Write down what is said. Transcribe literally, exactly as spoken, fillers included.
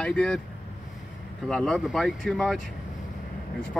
I did, because I love the bike too much. As far